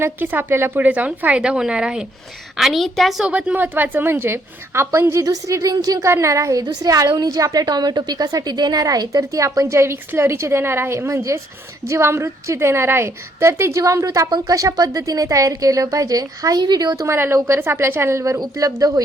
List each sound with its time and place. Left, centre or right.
0.0 s a woman's voice: right
0.8 s a woman's voice: right; by 3.2 s centre
3.2 s a woman's voice: centre; by 5.2 s right
5.2 s a woman's voice: right
6.1 s a woman's voice: right
14.3 s speech: right
14.5 s a woman's voice: right
17.1 s a woman's voice: right
18.3 s a woman's voice: right